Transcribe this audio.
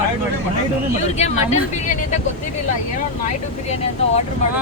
ಇವ್ರಿಗೆ ಮಟನ್ ಬಿರಿಯಾನಿ ಅಂತ ಗೊತ್ತಿರ್ಲಿಲ್ಲ, ಏನೋ ನಾಯ್ಡು ಬಿರಿಯಾನಿ ಅಂತ ಆರ್ಡರ್.